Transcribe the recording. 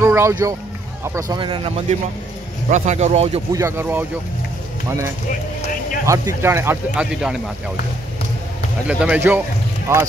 જરૂર આવજો આપણા સ્વામિનારાયણના મંદિરમાં, પ્રાર્થના કરવા આવજો, પૂજા કરવા આવજો અને આરતી ટાણે માટે આવજો. એટલે તમે જો આ.